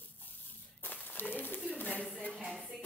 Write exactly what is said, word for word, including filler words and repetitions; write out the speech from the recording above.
The Institute of Medicine has six.